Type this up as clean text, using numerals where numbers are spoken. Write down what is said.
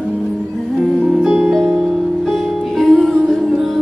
You have